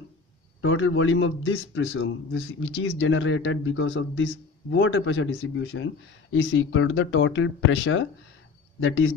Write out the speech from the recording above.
Total volume of this prism, which is generated because of this water pressure distribution, is equal to the total pressure that is